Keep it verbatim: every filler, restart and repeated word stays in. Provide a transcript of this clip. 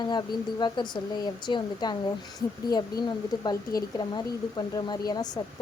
அப்படின்னு திவாகர் சொல்ல, எஃப்ஜே வந்துட்டு அங்கே இப்படி அப்படின்னு வந்துட்டு பல்ட்டி அடிக்கிற மாதிரி இது பண்ணுற மாதிரியெல்லாம் சத்தம்.